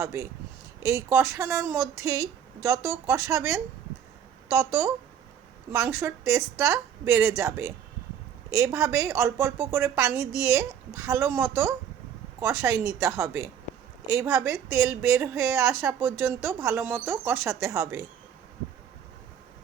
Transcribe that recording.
হবে। এই কষানোর মধ্যেই যত কষাবেন তত মাংসর টেস্টটা বেড়ে যাবে। এভাবেই অল্প অল্প করে পানি দিয়ে ভালো মতো কষাই নিতে হবে। এইভাবে তেল বের হয়ে আসা পর্যন্ত ভালো মতো কষাতে হবে।